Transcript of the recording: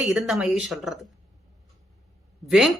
இருந்தமையை சொல்றது.